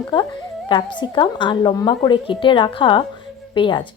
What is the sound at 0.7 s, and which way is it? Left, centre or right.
A woman's voice, centre.